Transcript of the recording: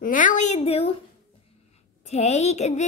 Now what you do, take